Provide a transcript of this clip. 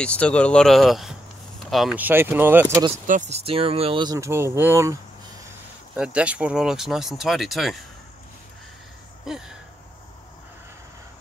It's still got a lot of shape and all that sort of stuff. The steering wheel isn't all worn. The dashboard all looks nice and tidy too. Yeah.